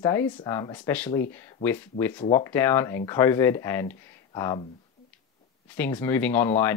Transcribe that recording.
Days, especially with lockdown and COVID and things moving online.